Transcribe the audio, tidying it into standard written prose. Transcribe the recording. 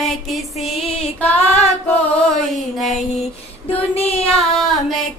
किसी का कोई नहीं, दुनिया में।